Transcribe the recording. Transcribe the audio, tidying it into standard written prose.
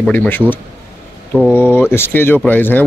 बड़ी मशहूर। तो इसके जो प्राइस हैं।